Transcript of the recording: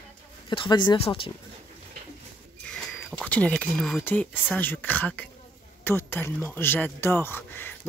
99 centimes. On continue avec les nouveautés. Ça, je craque totalement. J'adore.